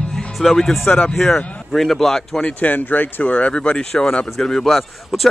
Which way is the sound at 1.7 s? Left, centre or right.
Centre.